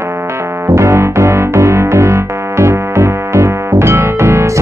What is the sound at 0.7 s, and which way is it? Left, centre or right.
Music, right.